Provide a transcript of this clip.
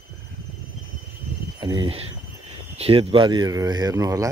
अनि खेतबारीहरू हेर्नुहोला।